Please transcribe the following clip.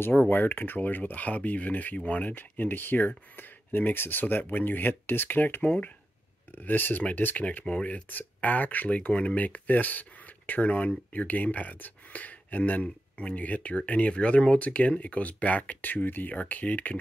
Or wired controllers with a hub even if you wanted, into here. And it makes it so that when you hit disconnect mode, this is my disconnect mode, it's actually going to make this turn on your gamepads. And then when you hit any of your other modes again, it goes back to the arcade control.